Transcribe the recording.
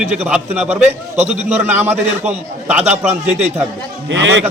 নিজেকে ভাবতে না পারবে, ততদিন ধরে না আমাদের এরকম তাজা প্রাণ যেতেই থাকবে। আমার।